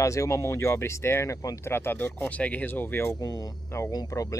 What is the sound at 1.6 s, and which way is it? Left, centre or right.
Speech, left.